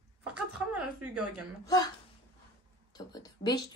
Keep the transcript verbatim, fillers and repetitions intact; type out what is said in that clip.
Faqat hamma narsa uyga olganman. To'ppa to'g'ri. Besh.